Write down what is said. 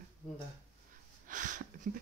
Да.